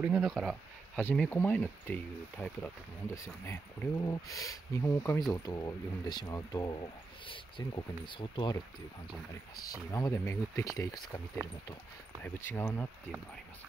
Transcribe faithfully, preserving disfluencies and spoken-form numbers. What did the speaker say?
れがだから、はじめこま犬っていうタイプだと思うんですよね。これを日本狼像と呼んでしまうと、全国に相当あるっていう感じになりますし、今まで巡ってきていくつか見てるのとだいぶ違うなっていうのがあります。